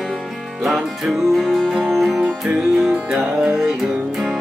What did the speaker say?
I'm too old to die young.